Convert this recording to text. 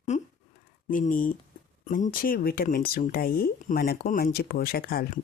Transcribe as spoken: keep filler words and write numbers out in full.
దీన్ని మంచి విటమిన్స్ ఉంటాయి, మనకు మంచి పోషకాలు.